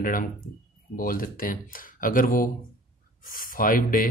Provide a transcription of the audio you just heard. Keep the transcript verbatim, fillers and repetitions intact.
हम बोल देते हैं। अगर वो फाइव डे।